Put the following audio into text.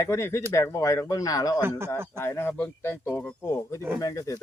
กว่านี้คือจะแบกบ่ไหวดอก เบิ่งหน้าแล้วอ่อนหลายนะครับ เบิ่งแต่งตัวก็โก้ คือสิบ่แม่นเกษตร